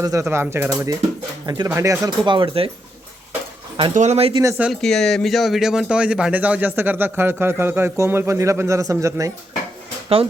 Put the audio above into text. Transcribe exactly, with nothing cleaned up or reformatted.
चालूच राहतं बा आमच्या घरामध्ये आणि तिला भांडे घासायला खूप आवडतंय. आणि तुम्हाला माहिती नसेल की अं, मी जेव्हा व्हिडिओ बनतो तेव्हा भांड्याचा आवाज जास्त करता, खळ खळ खळ खळ. कोमल पण तिला पण जरा समजत नाही काहून.